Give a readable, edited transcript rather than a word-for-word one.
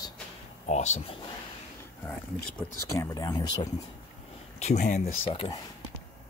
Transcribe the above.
Awesome. All right, let me just put this camera down here so I can two-hand this sucker.